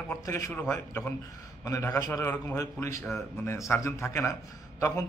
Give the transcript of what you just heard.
পর থেকে শুরু হয়, যখন মানে ঢাকা শহরে ওরকমভাবে পুলিশ মানে সার্জেন্ট থাকে না, তখন।